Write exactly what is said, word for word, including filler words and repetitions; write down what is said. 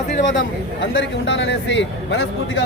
ఆశీర్వాదం అందరికీ ఉండాలనేసి మనస్ఫూర్తిగా.